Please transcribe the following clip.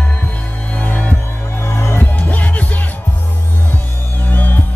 What is that?